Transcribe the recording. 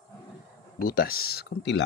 Butas, konti lang.